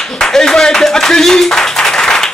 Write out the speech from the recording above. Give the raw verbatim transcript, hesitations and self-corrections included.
Et ils ont été accueillis.